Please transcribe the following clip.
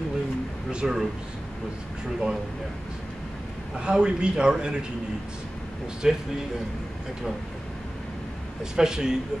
Reserves with crude oil and gas. Now, how we meet our energy needs, both safely and economically, especially the